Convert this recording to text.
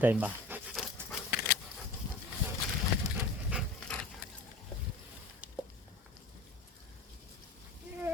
임마.